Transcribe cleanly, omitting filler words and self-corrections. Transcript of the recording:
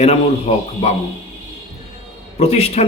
এনামুল হক বাবু। প্রতিষ্ঠান।